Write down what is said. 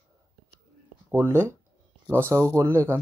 করলে, লসাগু করলে এখান।